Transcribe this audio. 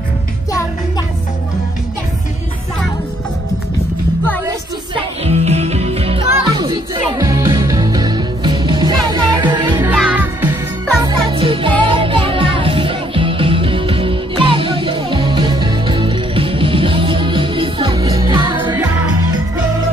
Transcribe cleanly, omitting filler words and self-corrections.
Ja ne znam gde si sad, poješću sve, kolačiće. Ne verujem ja, postaću debela sve. Devojke, neću biti slatki kao ja.